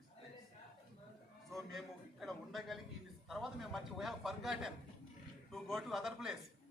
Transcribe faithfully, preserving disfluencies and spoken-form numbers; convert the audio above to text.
So మేము ఇక్కడ ఉండగలిగి తర్వాత మేము మర్చి, we have forgotten to go to other place.